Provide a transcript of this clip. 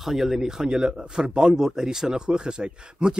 Gaan julle verban word uit die sinagoges uit. Moet